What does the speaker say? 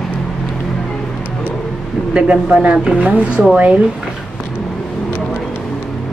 Dagdagan pa natin ng soil.